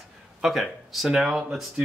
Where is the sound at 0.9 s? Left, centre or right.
Centre.